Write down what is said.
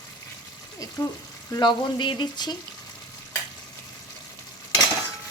একটু লবণ দিয়ে দিচ্ছি।